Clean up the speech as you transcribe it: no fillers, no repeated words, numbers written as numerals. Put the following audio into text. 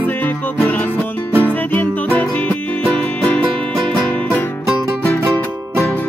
Seco corazón sediento de ti.